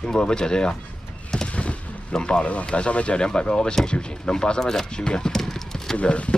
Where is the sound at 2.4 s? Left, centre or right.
Left.